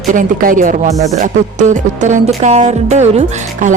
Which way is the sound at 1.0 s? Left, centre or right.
Right.